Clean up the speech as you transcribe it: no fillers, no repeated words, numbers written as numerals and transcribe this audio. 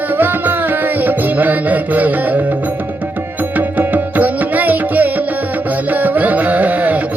माय भीमान केलं, कोणी नाही केलं भलं माय.